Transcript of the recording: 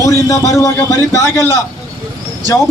ಊರಿಂದ ಬರುವಾಗ ಬರೀ ಬ್ಯಾಗ್ ಅಲ್ಲ, ಜವಾಬ್ದಾರಿ.